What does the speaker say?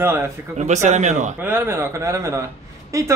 Não, fica Quando você era menor. Quando eu era menor. Então